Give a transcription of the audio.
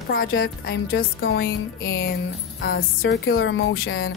Project, I'm just going in a circular motion.